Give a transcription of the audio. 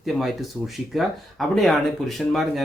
കൃത്യമായിട്ട് സൂക്ഷിക്കുക. അവിടെയാണ് പുരുഷന്മാർ, ഞാൻ